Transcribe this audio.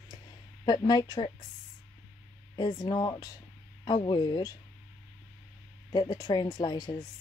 But matrix is not a word that the translators